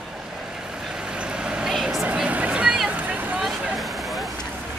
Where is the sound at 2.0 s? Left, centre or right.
Centre.